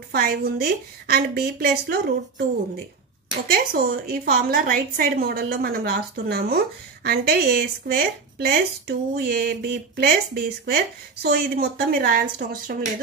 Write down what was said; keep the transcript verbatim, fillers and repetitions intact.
Five ఉంది and B ప్లేస్లో root two ఉంది. ఓకే, సో ఈ formula right side మోడల్లో మనం రాస్తున్నాము. అంటే a square plus two ab plus b square. So ఇది మొత్తం మీరు రాయాల్సిన అవసరం లేదు.